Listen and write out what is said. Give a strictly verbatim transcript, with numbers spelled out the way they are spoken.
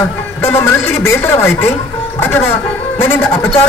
ತಮ್ಮ ಮನಸ್ಸಿಗೆ ಬೇಸರವಾಯಿತೆ ಅಥವಾ ನನ್ನಿಂದ ಅಪಚಾರ?